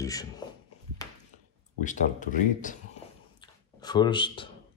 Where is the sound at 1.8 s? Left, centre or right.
Centre.